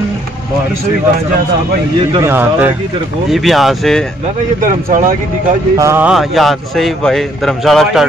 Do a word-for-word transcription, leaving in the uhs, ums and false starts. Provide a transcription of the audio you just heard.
की सुविधा ज्यादा भाई। ये धर्मशाला की इधर को, ये भी यहाँ से ना ना ये धर्मशाला की दिखा ये। हाँ हाँ यहाँ से ही भाई धर्मशाला स्टार्ट।